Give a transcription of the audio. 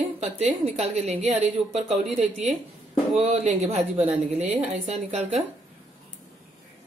पत्ते निकाल के लेंगे और ये जो ऊपर कौली रहती है वो लेंगे भाजी बनाने के लिए, ऐसा निकाल कर।